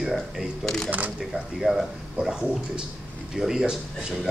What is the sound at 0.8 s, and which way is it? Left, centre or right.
Speech, right.